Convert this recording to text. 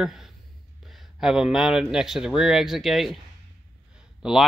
Have them mounted next to the rear exit gate. The light.